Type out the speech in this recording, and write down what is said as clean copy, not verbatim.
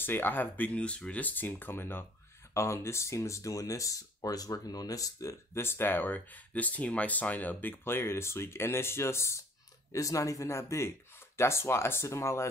Say, I have big news for this team coming up. This team is doing this or is working on this, that, or this team might sign a big player this week, and it's not even that big. That's why I said in my last